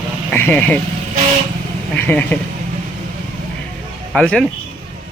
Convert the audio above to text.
હાલશે ને?